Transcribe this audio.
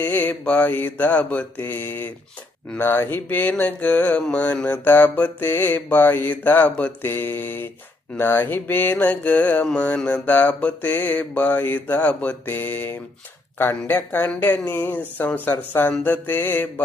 बाई दाबते. नाही बेन ग मन दाबते बाई दाबते. नाही बेन ग मन दाबते बाई दाबते. कांड्या कांड्यानी संसार सांधते.